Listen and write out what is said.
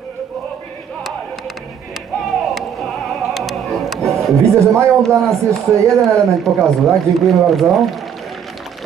Widzę, że mają dla nas jeszcze jeden element pokazu, tak? Dziękujemy bardzo.